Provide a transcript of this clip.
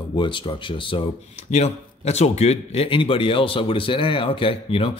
word structure. So, you know, that's all good. Anybody else, I would have said, hey, okay, you know.